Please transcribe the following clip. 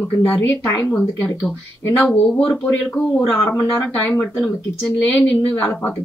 நமக்கு நிறைய டைம் வந்து கிடைக்கும். ஏன்னா ஒவ்வொரு பொரியலுக்கும் ஒரு அரை மணி நேரம் டைம் எடுத்து நம்ம கிச்சன்லேயே நின்று வேலை பார்த்து.